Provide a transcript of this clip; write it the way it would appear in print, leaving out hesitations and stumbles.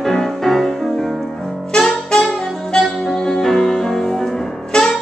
(no speech)